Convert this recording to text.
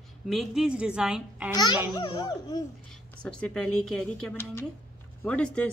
Make this design and many more. सबसे पहले ये कह रही क्या बनाएंगे? What is this?